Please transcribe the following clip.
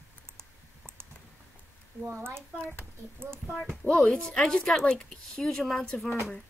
While I fart, it will fart. Whoa, I just got like huge amounts of armor.